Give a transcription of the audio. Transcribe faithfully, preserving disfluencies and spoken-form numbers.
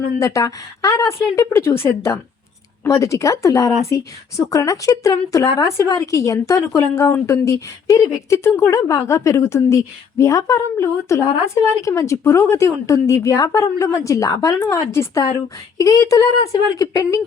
ఉందట. ఆ రాశులు ఏంటో ఇప్పుడు చూసేద్దాం. మొదటిగా తులారాశి. శుక్ర నక్షత్రం తులారాశి వారికి ఎంతో అనుకూలంగా ఉంటుంది. వీరి వ్యక్తిత్వం కూడా బాగా పెరుగుతుంది. వ్యాపారంలో తులారాశి వారికి మంచి పురోగతి ఉంటుంది. వ్యాపారంలో మంచి లాభాలను ఆర్జిస్తారు. ఇక ఈ తులారాశి వారికి పెండింగ్.